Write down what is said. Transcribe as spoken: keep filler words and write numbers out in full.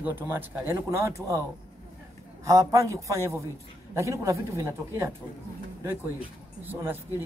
Automatically. Yaani kuna watu wao hawapangi kufanya hivyo vitu, lakini kuna vitu vinatokea tu, ndio iko hivyo. So nafikiri.